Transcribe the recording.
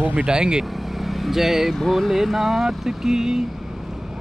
भूख मिटाएंगे। जय भोलेनाथ की।